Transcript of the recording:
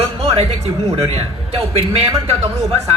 บิ่งหม้อใดจักสิฮู้เดี๋ยวนี้ เจ้าเป็นแม่มันเจ้าต้องรู้ภาษา